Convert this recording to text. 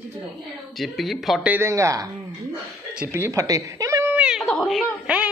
ଚିପିକି ଫଟେଇ ଦେଙ୍ଗା, ଚିପିକି ଫଟେଇ।